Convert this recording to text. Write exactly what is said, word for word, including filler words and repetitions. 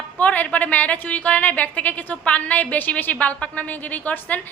পর এরপরে মেয়েরা চুরি করে নাই, ব্যাগ থেকে কিছু পান নাই, বেশি বেশি বালপাক নামিগিরি করছেন।